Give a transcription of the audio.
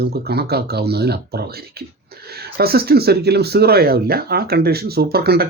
നമുക്ക് കണക്കാക്കാവുന്നതിനപ്പുറമായിരിക്കും. റെസിസ്റ്റൻസ് ഒരിക്കലും സീറോ ആവില്ല. ആ കണ്ടീഷൻ സൂപ്പർ.